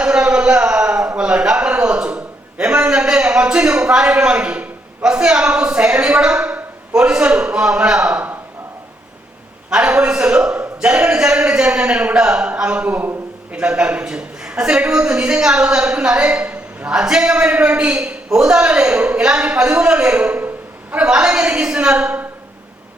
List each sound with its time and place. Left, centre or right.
0.0 s a sound: centre
5.1 s a man's voice: centre
9.6 s a man's voice: centre